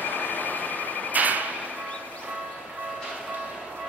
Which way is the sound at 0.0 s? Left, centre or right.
Left.